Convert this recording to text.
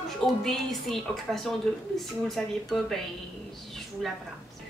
OD, c'est Occupation Double. Si vous le saviez pas, ben je vous l'apprends.